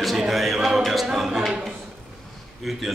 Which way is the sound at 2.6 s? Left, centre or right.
Centre.